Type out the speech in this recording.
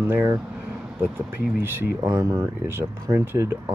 There, but the PVC armor is a printed